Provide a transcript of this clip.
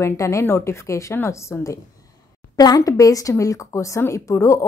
వెంటనే నోటిఫికేషన్ వస్తుంది. Plant based milk కోసం ఇప్పుడు.